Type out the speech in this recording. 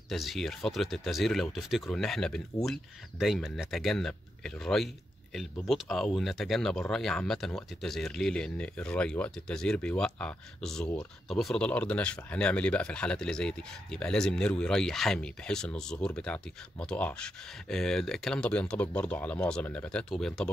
التزهير، فترة التزهير لو تفتكروا ان إحنا بنقول دايما نتجنب الري ببطء أو نتجنب الري عامة وقت التزهير. ليه؟ لأن الري وقت التزهير بيوقع الزهور. طب افرض الأرض ناشفة، هنعمل إيه بقى في الحالات اللي زي دي؟ يبقى لازم نروي ري حامي بحيث ان الزهور بتاعتي ما تقعش. الكلام ده بينطبق برضو على معظم النباتات وبينطبق.